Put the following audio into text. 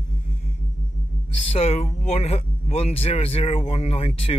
So 100192